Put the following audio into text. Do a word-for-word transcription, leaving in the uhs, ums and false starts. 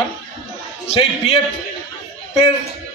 সেই পিএফ এর।